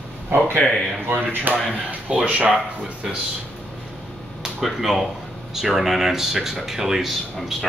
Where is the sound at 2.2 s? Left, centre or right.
Right.